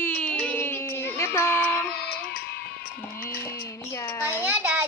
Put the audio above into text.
Lihat dong. Nih, ini guys. Kayaknya ada.